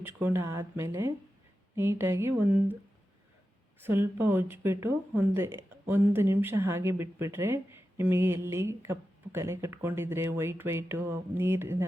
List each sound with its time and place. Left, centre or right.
0.0 s speech: centre
3.8 s speech: centre